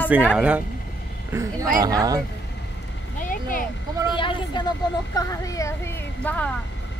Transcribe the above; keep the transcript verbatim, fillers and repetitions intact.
Sin hablar. Ajá. No, es que, ¿cómo lo y alguien que no conozcas así, así, vas a...